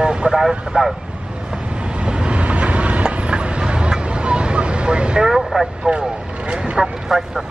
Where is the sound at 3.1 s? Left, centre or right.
Right.